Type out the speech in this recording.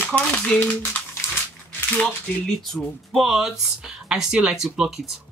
It comes in plucked a little, but I still like to pluck it.